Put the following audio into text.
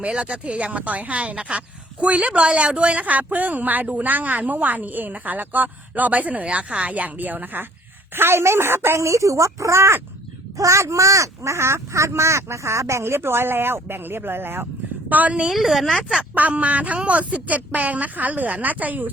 เมตรเราจะเทยางมะตอยให้นะคะ คุยเรียบร้อยแล้วด้วยนะคะเพิ่งมาดูหน้างานเมื่อวานนี้เองนะคะ แล้วก็รอใบเสนอราคาอย่างเดียวนะคะ ใครไม่มาแปลงนี้ถือว่าพลาด พลาดมากนะคะ พลาดมากนะคะ แบ่งเรียบร้อยแล้ว แบ่งเรียบร้อยแล้ว ตอนนี้เหลือน่าจะประมาณทั้งหมด 17 แปลงนะคะ เหลือน่าจะอยู่